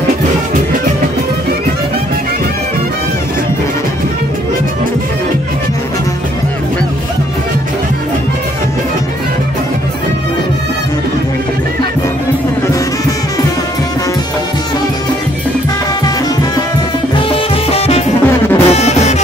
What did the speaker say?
(no speech)